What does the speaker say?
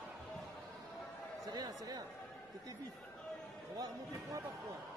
C'est rien, c'est rien. T'étais vif. On va remonter point par point.